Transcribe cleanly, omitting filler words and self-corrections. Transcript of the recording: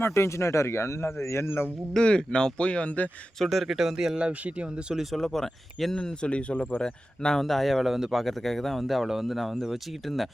Tension ஆகிட்டார். என்னது என்ன விடு, நான் போய் வந்து சுடர்கிட்ட வந்து எல்லா விஷயத்தையும் வந்து சொல்லி சொல்ல போகிறேன். என்னென்னு சொல்லி சொல்ல போகிறேன்? நான் வந்து ஆயா வேலை வந்து பார்க்கறதுக்காக தான் வந்து அவளை வந்து நான் வந்து வச்சுக்கிட்டு இருந்தேன்.